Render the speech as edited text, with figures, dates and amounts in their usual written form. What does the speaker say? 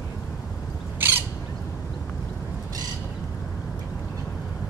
(no speech)